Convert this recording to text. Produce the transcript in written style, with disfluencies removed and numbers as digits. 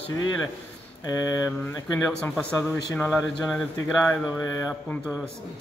Civile. E quindi sono passato vicino alla regione del Tigray, dove appunto